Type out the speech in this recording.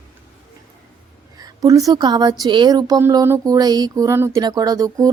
పులుసు కావచ్చు, ఏ రూపంలోనూ కూడా ఈ కూరను తినకూడదు. కూర.